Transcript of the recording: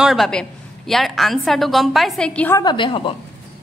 বাবে। ইয়াৰ আনচাৰটো গম পাইছে কিহৰ বাবে হ'ব?